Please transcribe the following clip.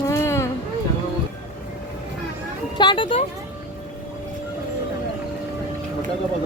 হুম, ছাড়ো তো।